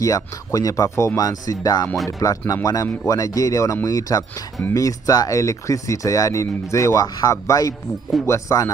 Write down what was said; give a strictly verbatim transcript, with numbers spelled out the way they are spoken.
Kwenye performance Diamond Platnumz, wana, wa Nigeria wanamuita Mister Electricity, yani mzee wa vibe kubwa sana.